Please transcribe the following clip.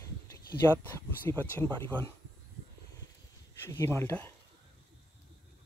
কী জাত বুঝতেই পারছেন, বাড়িবান সে কি মালটা।